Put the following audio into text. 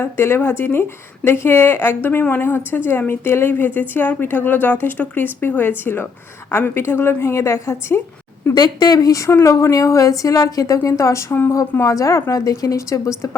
তেলে ভাজিনি, দেখে একদমই মনে হচ্ছে যে আমি তেলেই ভেজেছি। আর পিঠাগুলো যথেষ্ট ক্রিস্পি হয়েছিল। আমি পিঠাগুলো ভেঙে দেখাচ্ছি, দেখতে ভীষণ লোভনীয় হয়েছিল আর খেতেও কিন্তু অসম্ভব মজার। আপনারা দেখে নিশ্চয়ই বুঝতে।